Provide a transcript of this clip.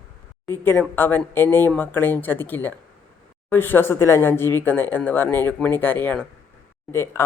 ഒരിക്കലും അവൻ എന്നെയും മക്കളെയും ചതിക്കില്ല. വിശ്വാസത്തിലാണ് ഞാൻ ജീവിക്കുന്നത് എന്ന് പറഞ്ഞ് രുക്മിണി കരയാണ്. എന്റെ.